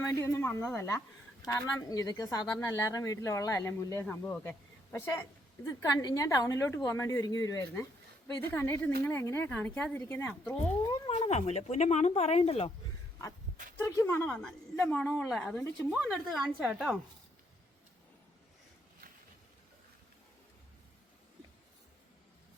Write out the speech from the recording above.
വേണ്ടിയൊന്നും വന്നതല്ല. കാരണം ഇതൊക്കെ സാധാരണ എല്ലാവരുടെയും വീട്ടിലുള്ളതല്ലേ മുല്ല സംഭവമൊക്കെ. പക്ഷേ ഇത് ഞാൻ ടൗണിലോട്ട് പോകാൻ വേണ്ടി ഒരുങ്ങി വരുമായിരുന്നേ. അപ്പോൾ ഇത് കണ്ടിട്ട് നിങ്ങൾ എങ്ങനെയാണ് കാണിക്കാതിരിക്കുന്നത്? അത്രയും മണമാണ് മുല്ലപ്പൂവിന്റെ മണം പറയണ്ടല്ലോ, അത്രയ്ക്ക് മണമാണ്, നല്ല മണമുള്ള. അതുകൊണ്ട് ചുമ്മാ ഒന്നെടുത്ത് കാണിച്ചാ കേട്ടോ.